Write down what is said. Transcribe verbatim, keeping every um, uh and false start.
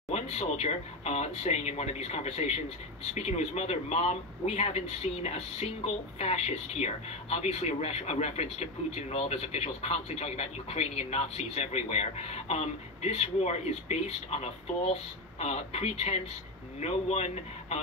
One soldier uh, saying in one of these conversations, speaking to his mother, "Mom, we haven't seen a single fascist here." Obviously a, ref- a reference to Putin and all of his officials constantly talking about Ukrainian Nazis everywhere. Um, this war is based on a false uh, pretense. No one uh,